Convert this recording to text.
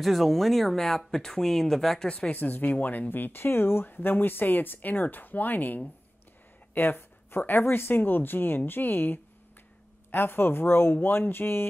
Which is a linear map between the vector spaces V1 and V2, then we say it's intertwining if for every single G in G, f of rho 1g